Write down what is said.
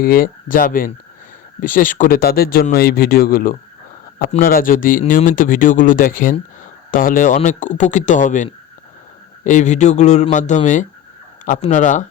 যাবেন, বিশেষ করে তাদের জন্য এই ভিডিওগুলো। আপনারা যদি নিয়মিত ভিডিওগুলো দেখেন তাহলে অনেক উপকৃত হবেন। এই ভিডিওগুলোর মাধ্যমে আপনারা।